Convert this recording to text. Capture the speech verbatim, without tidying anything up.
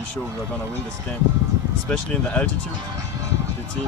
Sure we are gonna win this game, especially in the altitude. The team.